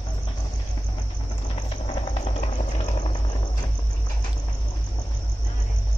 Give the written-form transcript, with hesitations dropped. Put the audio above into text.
(no speech)